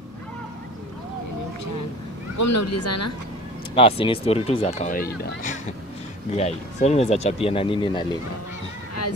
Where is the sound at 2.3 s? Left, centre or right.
Left.